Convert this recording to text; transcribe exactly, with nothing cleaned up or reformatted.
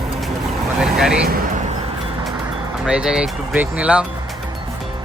আমাদের গাড়ি, আমরা এই জায়গায় একটু ব্রেক নিলাম।